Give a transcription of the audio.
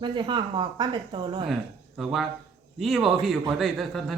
มันสิฮ้องบอกความเป็นโตโลด เออ แต่ว่า ยี่บอกพี่ข่อยได้แต่ท่าน